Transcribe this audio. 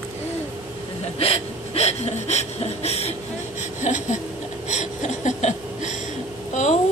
Oh.